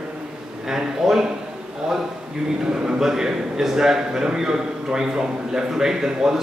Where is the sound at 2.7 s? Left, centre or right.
Centre.